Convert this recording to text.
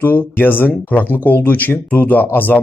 Yazın kuraklık olduğu için su da azalmış.